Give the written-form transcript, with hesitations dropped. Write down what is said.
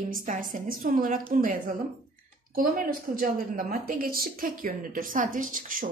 İsterseniz. Son olarak bunu da yazalım. Glomerulus kılcallarında madde geçişi tek yönlüdür. Sadece çıkış.